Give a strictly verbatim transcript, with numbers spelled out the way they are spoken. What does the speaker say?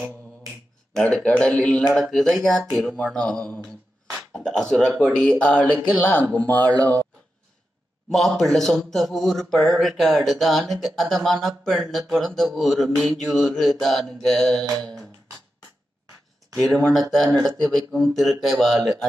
நடுக்கடலில் நடக்குதையா திருமணம், அந்த அசுர கொடி ஆளுக்கெல்லாம் கும்மாளம். மாப்பிள்ளை சொந்த ஊரு பழவேற்காடு தானுங்க, அந்த மணப்பெண்ணு பிறந்த ஊரு மீஞ்சூரு தானுங்க. திருமணத்தை நடத்தி வைக்கும் திருக்கைவாலு.